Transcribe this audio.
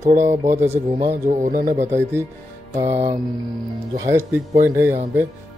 थोड़ा बहुत ऐसे घूमा जो ओनर ने बताई थी, जो highest peak point है यहाँ पे।